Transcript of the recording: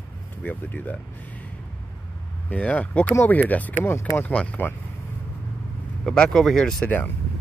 to be able to do that. Yeah. Well, come over here, Desi. Come on, come on, come on, come on. Go back over here to sit down.